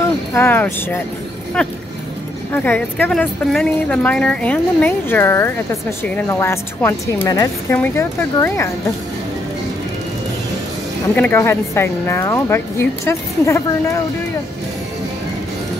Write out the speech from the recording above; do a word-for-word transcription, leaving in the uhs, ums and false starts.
Oh, shit. Okay, it's given us the mini, the minor, and the major at this machine in the last twenty minutes. Can we get the grand? I'm gonna go ahead and say no, but you just never know, do you?